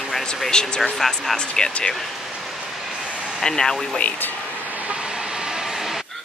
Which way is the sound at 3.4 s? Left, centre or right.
Centre.